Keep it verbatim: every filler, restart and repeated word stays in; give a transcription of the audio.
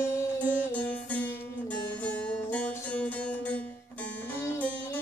Sine hoşumu.